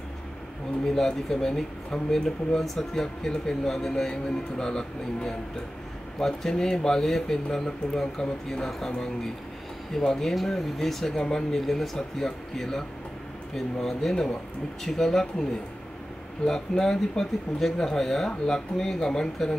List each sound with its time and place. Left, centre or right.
0.8 s speech: centre
10.0 s speech: centre
11.5 s speech: centre
16.4 s speech: centre